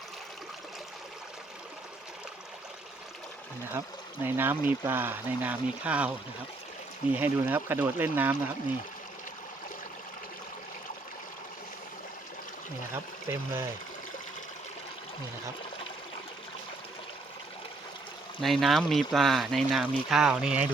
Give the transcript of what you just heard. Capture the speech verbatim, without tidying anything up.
นี่นะครับ ในน้ำมีปลาในนามีข้าวนะครับ นี่ให้ดูนะครับ กระโดดเล่นน้ำนะครับ นี่ นี่นะครับ เต็มเลย นี่นะครับ ในน้ำมีปลาในนามีข้าวนี่ให้ดู